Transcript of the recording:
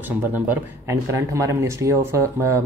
Samvardhan Parv. And current हमारे ministry of